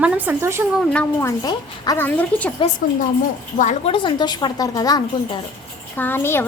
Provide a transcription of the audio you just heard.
మనం సంతోషంగా ఉన్నాము అంటే అది అందరికీ చెప్పేసుకుందాము, వాళ్ళు కూడా సంతోషపడతారు కదా అనుకుంటారు. కానీ.